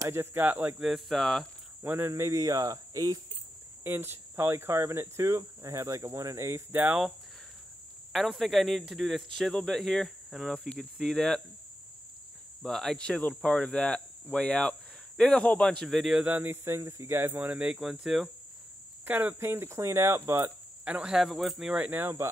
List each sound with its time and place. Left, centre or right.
0.1 s speech: right
0.7 s a man's voice: centre
1.8 s speech: right
3.8 s speech: right
8.1 s a man's voice: centre
12.6 s a man's voice: centre
16.3 s speech: right
16.6 s speech: right
17.6 s a man's voice: centre
19.0 s speech: right
20.8 s speech: centre
21.8 s speech: right